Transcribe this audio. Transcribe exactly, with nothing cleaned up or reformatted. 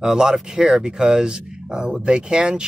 a lot of care because uh, they can